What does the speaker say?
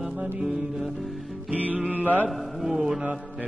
Maniera, chi la buona.